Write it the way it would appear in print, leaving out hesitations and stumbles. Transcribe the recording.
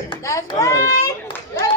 That's right.